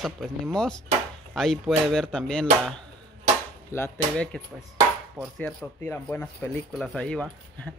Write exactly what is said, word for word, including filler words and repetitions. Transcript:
Pues ni mos. Ahí puede ver también la, la T V, que pues por cierto tiran buenas películas ahí, va.